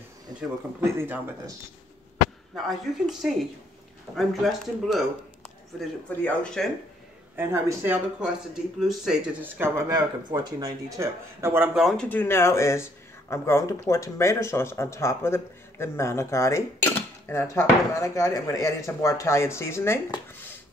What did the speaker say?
Until we're completely done with this. Now, as you can see, I'm dressed in blue for the ocean and how we sailed across the deep blue sea to discover America in 1492. Now, what I'm going to do now is I'm going to pour tomato sauce on top of the manicotti. And on top of the manicotti, I'm going to add in some more Italian seasoning.